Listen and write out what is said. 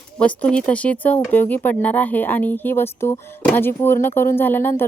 वस्तू ही तशीच उपयोगी पडणार आहे. आणि ही वस्तू माझी पूर्ण करून झाल्यानंतर.